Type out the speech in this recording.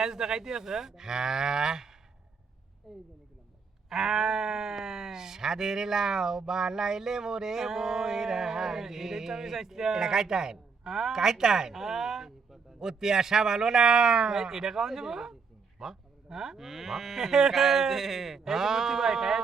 দেখাইতে আছে। হ্যাঁ। হ্যাঁ। সাদের লাউ বানাইলে মোরে বৈরাগী। এটাই তো আমি চাইছিলাম। এটা কাইতাইন? হ্যাঁ। কাইতাইন? হ্যাঁ। অতি আশা ভালো না। ভাই, এটা কেমন যাবো? মা? হ্যাঁ। মা? এই যে মতি ভাই খাইয়া।